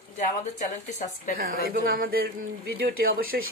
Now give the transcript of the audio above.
যে আমাদের চ্যানেলটি সাবস্ক্রাইব এবং আমাদের ভিডিওটি অবশ্যই।